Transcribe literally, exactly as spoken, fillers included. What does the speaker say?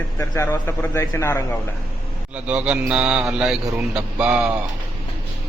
तर चार वाजता परत जायचे नारंगावला. दोघांना आलाय घरून डब्बा.